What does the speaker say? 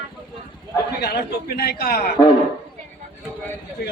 टोपी घाला, टोपी नाही का? हॅलो.